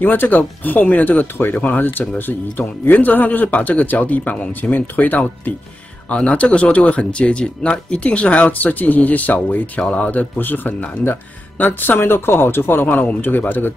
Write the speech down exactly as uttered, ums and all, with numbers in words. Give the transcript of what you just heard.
因为这个后面的这个腿的话，它是整个是移动，原则上就是把这个脚底板往前面推到底啊，那这个时候就会很接近。那一定是还要再进行一些小微调了啊，这不是很难的。那上面都扣好之后的话呢，我们就可以把这个。